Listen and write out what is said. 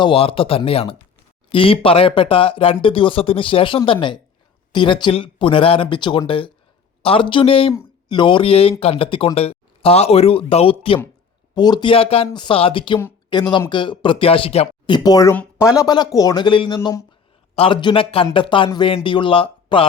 വാർത്ത തന്നെയാണ്. ഈ പറയപ്പെട്ട 2 ദിവസത്തിന് ശേഷം തന്നെ തിരച്ചിൽ പുനരാരംഭിച്ചുകൊണ്ട് അർജുനെയും ലോറിയെയും കണ്ടെത്തിക്കൊണ്ട് ആ ഒരു ദൗത്യം പൂർത്തിയാക്കാൻ സാധിക്കും എന്ന് നമുക്ക് പ്രത്യാശിക്കാം. ഇപ്പോഴും പല പല കോണുകളിൽ നിന്നും അർജുനെ കണ്ടെത്താൻ വേണ്ടിയുള്ള